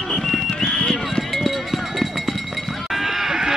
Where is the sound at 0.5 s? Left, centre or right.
Centre.